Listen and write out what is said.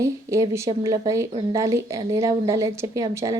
ఏ విషయంలోపై ఉండాలి, ఎలా ఉండాలి అని చెప్పి అంశాలను.